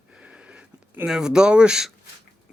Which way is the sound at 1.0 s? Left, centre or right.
Centre.